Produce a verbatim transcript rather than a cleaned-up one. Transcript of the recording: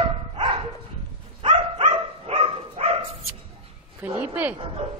Felipe.